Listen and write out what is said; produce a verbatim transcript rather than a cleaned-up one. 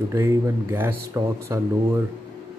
Today even gas stocks are lower.